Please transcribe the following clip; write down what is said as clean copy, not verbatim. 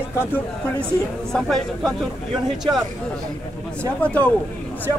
Kantor polisi sampai kantor UNHCR. Siapa tahu? Siapa?